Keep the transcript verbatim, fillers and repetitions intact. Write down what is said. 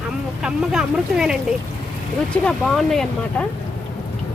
అమ్మ కమ్మగా అమృతమేనండి, రుచిగా బాగున్నాయి అన్నమాట.